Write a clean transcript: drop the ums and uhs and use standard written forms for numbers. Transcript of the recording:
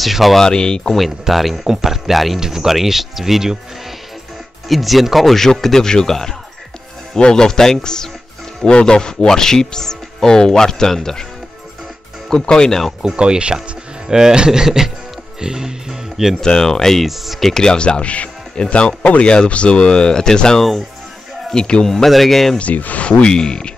Vocês falarem, comentarem, compartilharem, divulgarem este vídeo e dizendo qual é o jogo que devo jogar: World of Tanks, World of Warships ou War Thunder. Club Coin não, Club Coin é chato. E então é isso que eu queria avisar-vos. Então, obrigado pela sua atenção. E aqui o Madeira Games e fui!